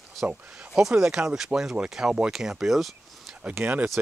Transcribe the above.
So hopefully that kind of explains what a cowboy camp is. Again, it's